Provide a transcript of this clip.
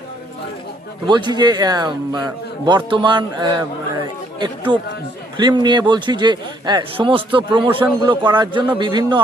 তো বলছি যে বর্তমান একটু ফিল্ম নিয়ে বলছি যে সমস্ত প্রমোশনগুলো করার জন্য বিভিন্ন।